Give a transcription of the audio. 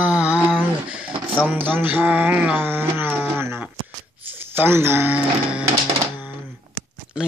Thong, thong, thong, thong, thong, thong.